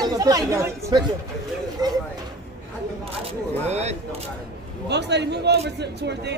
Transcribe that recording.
Picture. Good. Boss lady, move over towards.